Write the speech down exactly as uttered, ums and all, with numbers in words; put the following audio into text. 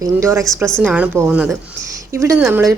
Indoor എക്സ്പ്രസ്സിനാണ് പോകുന്നത്. ഇവിടെ നമ്മളൊരു.